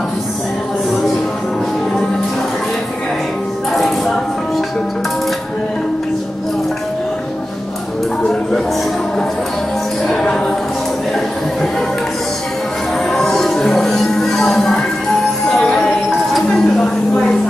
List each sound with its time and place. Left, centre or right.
3.7 s chopping: centre
10.0 s a capella: centre
13.1 s music: centre